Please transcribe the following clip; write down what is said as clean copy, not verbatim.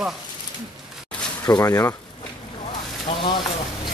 收干净了。好好，走了。